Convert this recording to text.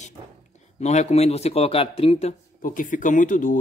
Não recomendo você colocar 30, porque fica muito duro.